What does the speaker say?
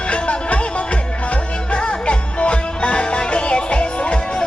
บังไฟบ่ขึ้นเขาเห็นพากันมวนตาตาเฮเสสวน